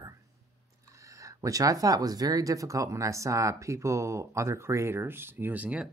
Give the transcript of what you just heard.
Which I thought was very difficult when I saw people, other creators using it.